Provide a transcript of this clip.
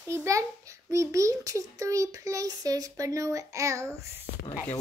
We've been to three places, but nowhere else. Okay.